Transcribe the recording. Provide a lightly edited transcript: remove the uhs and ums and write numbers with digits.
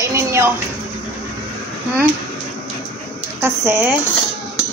Ninyo. Kasi,